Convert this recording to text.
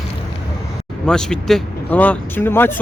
Maç bitti ama şimdi maç